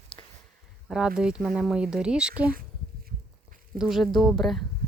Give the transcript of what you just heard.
Радують мене мої доріжки дуже добре.